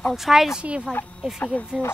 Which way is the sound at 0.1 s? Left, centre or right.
Centre.